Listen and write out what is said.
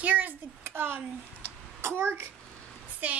Here is the cork thing.